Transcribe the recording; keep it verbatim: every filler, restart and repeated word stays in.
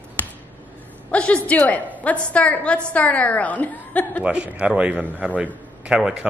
Let's just do it. Let's start, let's start our own. Blushing. How do I even, how do I, how do I come?